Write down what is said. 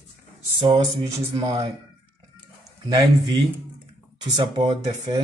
source, which is my 9V to support the fan.